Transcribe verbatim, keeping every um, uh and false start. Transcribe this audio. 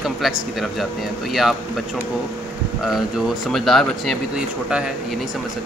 Complex की तरफ जाते हैं। तो ये आप बच्चों को, जो समझदार बच्चे हैं, अभी तो ये छोटा है, ये नहीं समझ सकता।